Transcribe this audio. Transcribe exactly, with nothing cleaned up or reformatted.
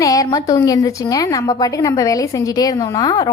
நேரமாக தூங்கி எழுந்திரிச்சுங்க. நம்ம பாட்டுக்கு நம்ம வேலையை செஞ்சுட்டே இருந்தோம்னா.